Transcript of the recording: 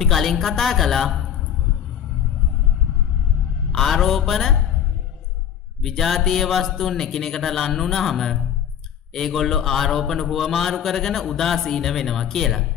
කලින් කතා කළා ආරෝපණ විජාතීය වස්තුන් එකිනෙකට ලන් වුණාම ඒගොල්ලෝ ආරෝපණ හුවමාරු කරගෙන උදාසීන වෙනවා කියලා.